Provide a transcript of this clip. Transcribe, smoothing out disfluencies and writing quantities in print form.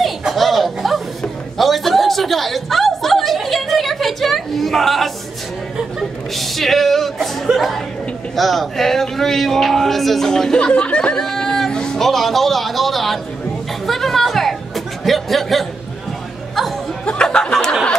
Oh. Oh, it's the picture guy. Oh, are you gonna take our picture? Must shoot. Oh. Everyone. This isn't working. Hold on, hold on, hold on. Flip him over. Here, here, here. Oh.